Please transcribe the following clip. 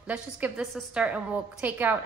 Let's just give this a stir and we'll take out